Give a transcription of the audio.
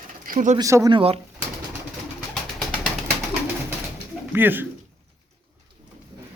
Şurada bir sabuni var. Bir.